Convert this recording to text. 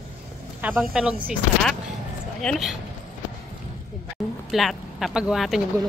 Habang tulog si Sak. So, ayan na. Diba? Flat. Papagawa natin yung gulong.